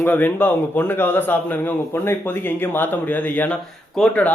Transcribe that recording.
உங்க வெண்பா உங்க பொண்ணுக்காக தான் சாப்பிடுங்க. உங்க பொண்ணை இப்போதைக்கு எங்கேயும் மாற்ற முடியாது. ஏன்னா கோர்ட்டோட.